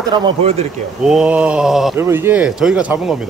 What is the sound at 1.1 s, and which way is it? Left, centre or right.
Speech, centre.